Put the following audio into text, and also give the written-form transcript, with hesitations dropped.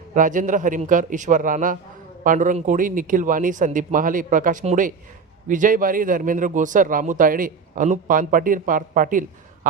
राजेंद्र हरिमकर, ईश्वर राणा, पांडुरंग कोळी, निखिल वाणी, संदीप महाले, प्रकाश मुडे, विजय बारी, धर्मेंद्र गोसर, रामू तायडे, अनुप पानपाटील, पार्थ पाटील.